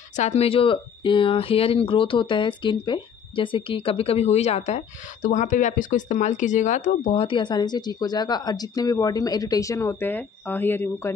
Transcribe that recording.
साथ में जो hair in growth होता है स्किन पे, जैसे कि कभी कभी हो ही जाता है, तो वहाँ पे भी आप इसको इस्तेमाल कीजिएगा तो बहुत ही आसानी से ठीक हो जाएगा। और जितने भी बॉडी में इरिटेशन होते हैं हेयर रिमूव करने।